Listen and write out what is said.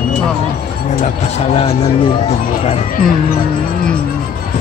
Oo. Walang kasalanan yung tumukan.